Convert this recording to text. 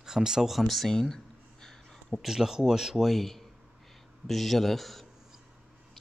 55 وبتجلخوها شوي بالجلخ.